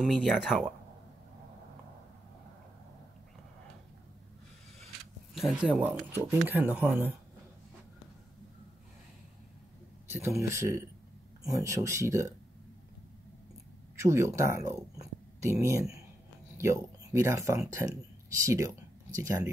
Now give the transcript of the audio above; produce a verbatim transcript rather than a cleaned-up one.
Media Tower。那再往左边看的话呢，这栋就是我很熟悉的住友大楼，里面有 Villa Fountain 细柳这家旅。